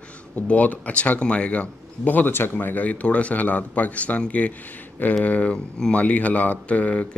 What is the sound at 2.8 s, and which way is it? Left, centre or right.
Speech, left.